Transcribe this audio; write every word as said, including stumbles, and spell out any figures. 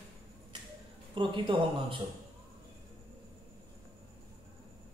প্রকৃত ভগ্নাংশ।